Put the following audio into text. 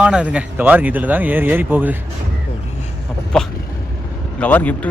இதுங்க. இங்கே பாருங்க, இதில் தாங்க ஏறி ஏறி போகுது. அப்பா இங்கே பாருங்க, இப்படி.